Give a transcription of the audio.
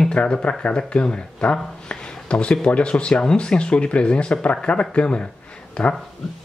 Entrada para cada câmera, tá? Então você pode associar um sensor de presença para cada câmera, tá?